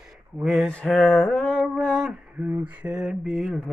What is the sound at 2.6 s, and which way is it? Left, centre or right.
Mantra, right.